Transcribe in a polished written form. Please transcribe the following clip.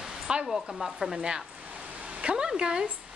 I woke them up from a nap. Come on, guys.